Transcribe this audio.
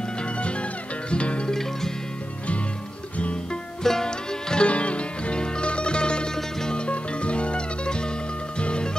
(no speech)